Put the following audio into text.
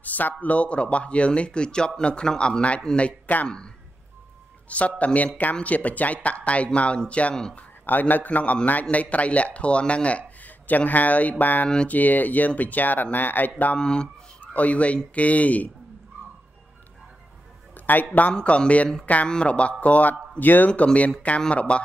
សត្វលោករបស់យើងនេះគឺជាប់នៅក្នុងអំណាចនៃកម្ម សុទ្ធតែមានកម្មជាបច្ច័យតាក់តែងមកអញ្ចឹង ឲ្យនៅក្នុងអំណាចនៃត្រៃលក្ខធម៌ហ្នឹង។ ចឹងហើយបានជាយើងពិចារណាឯកឧត្តមអុយវែងគី ឯកឧត្តមក៏មានកម្មរបស់គាត់ យើងក៏មានកម្មរបស់